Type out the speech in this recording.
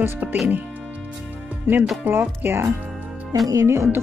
Seperti ini. Ini untuk lock ya. Yang ini untuk